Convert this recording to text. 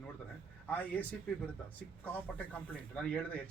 ನೋಡ್ತಾರೆ. ಆ ACP ವಿರುದ್ಧ ಸಿಕ್ಕಾಪಟ್ಟೆ ಕಂಪ್ಲೇಂಟ್. ನಾನು ಹೇಳಿದೆ.